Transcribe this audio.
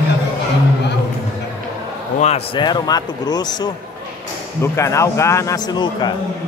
1 a 0 Mato Grosso, do canal Garra na Sinuca.